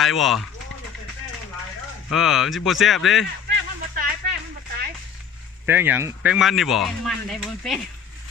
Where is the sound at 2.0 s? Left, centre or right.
Centre.